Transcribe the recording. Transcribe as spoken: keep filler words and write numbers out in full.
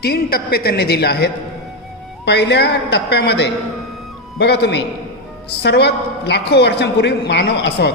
तीन टप्पे त्यांनी दिले आहेत. पहिल्या टप्प्यामध्ये बघा तुम्ही, सर्वात लाखो वर्षांपूर्वी मानव असा होता.